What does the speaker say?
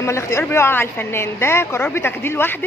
لما الاختيار بيقع على الفنان، ده قرار بتاخديه لوحدك؟